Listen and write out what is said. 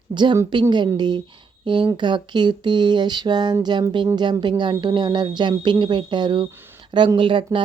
Jumping అండి. ఇంకా కీర్తి, Yashwant jumping jumping అంటూనే ఉన్నారు. జంపింగ్ పెట్టారు. రంగుల రత్నాలు.